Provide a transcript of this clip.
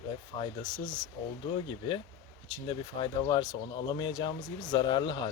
Ve faydasız olduğu gibi içinde bir fayda varsa onu alamayacağımız gibi zararlı halde.